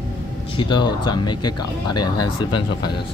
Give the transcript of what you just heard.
去到站没计较，8点34分出发。